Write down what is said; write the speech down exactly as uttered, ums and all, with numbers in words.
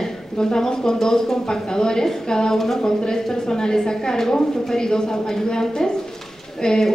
Contamos con dos compactadores, cada uno con tres personales a cargo, un chofer y dos ayudantes. Eh,